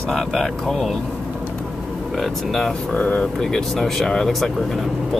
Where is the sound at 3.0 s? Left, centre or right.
Left.